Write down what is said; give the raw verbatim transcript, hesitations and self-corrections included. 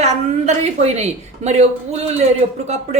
అందరివి పోయినాయి. మరి ఎవ్వరూ లేరు. ఎప్పటికప్పుడు.